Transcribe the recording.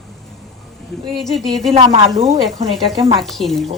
এই যে দিয়ে দিলাম আলু, এখন এটাকে মাখিয়ে নিব।